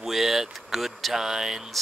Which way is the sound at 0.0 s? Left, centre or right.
Centre.